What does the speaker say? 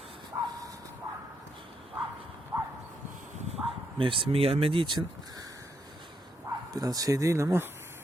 Mevsimi gelmediği için biraz şey değil ama.